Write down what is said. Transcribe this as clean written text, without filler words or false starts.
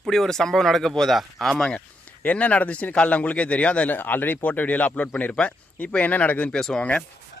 இப்படி ஒரு சம்பவம் நடக்க போதா? ஆமாங்க, என்ன நடந்துச்சுன்னு காலைல உங்களுக்கே தெரியும். அதை ஆல்ரெடி போட்ட வீடியோவில் அப்லோட் பண்ணியிருப்பேன். இப்போ என்ன நடக்குதுன்னு பேசுவாங்க.